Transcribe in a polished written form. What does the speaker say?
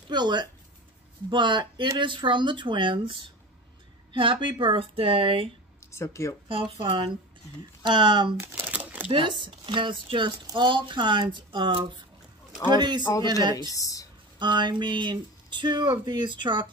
Spill it, but it is from the twins. Happy birthday. So cute. How fun. This has just all kinds of goodies All the in it. goodies. I mean, two of these chocolate.